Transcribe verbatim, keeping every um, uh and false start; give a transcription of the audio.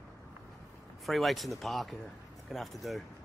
Free weights in the park are gonna have to do.